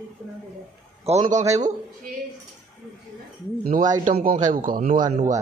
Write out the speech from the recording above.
କହୁନୁ କ'ଣ ଖାଇବୁ? ନୂଆ ଆଇଟମ୍ କ'ଣ ଖାଇବୁ କହ, ନୂଆ ନୂଆ।